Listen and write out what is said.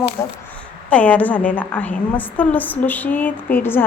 मोदक तयार झालेला आहे. मस्त लुसलुशीत पीठ झालं.